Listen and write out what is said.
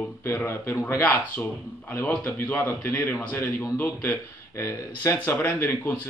Per un ragazzo alle volte abituato a tenere una serie di condotte senza prendere in considerazione.